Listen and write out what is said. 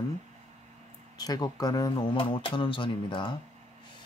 최고가는 55,000원 선입니다.